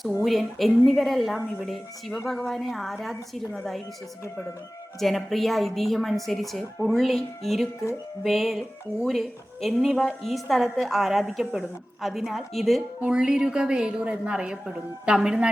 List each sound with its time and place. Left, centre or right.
0.3 s a woman's voice: centre
4.9 s a woman's voice: centre
13.0 s a woman's voice: centre